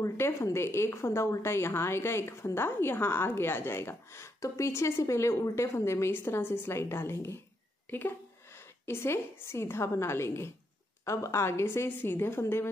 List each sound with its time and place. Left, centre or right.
0.0 s a woman's voice: left
8.8 s a woman's voice: left